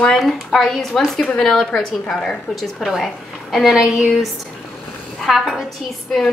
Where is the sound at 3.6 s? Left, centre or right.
Centre.